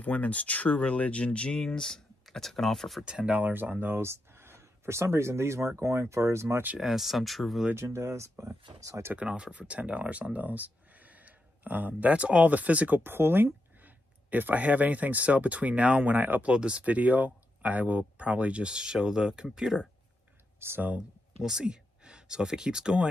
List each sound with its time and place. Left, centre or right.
0.0 s speech: left
1.6 s speech: centre
3.1 s speech: right
3.5 s speech: right
3.9 s speech: right
6.8 s speech: centre
7.7 s speech: right
9.3 s speech: right
13.0 s speech: right
13.7 s speech: right
16.4 s speech: right
20.5 s speech: right
21.4 s speech: centre